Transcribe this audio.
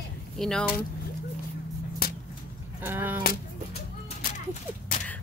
You know.